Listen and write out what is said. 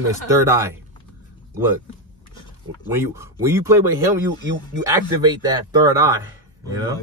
His third eye. Look, when you play with him, you activate that third eye. You know?